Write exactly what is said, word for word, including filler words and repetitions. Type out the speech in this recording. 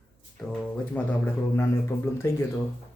તો વચમાં તો આપણે થોડોક નાનો પ્રોબ્લેમ થઈ ગયો હતો.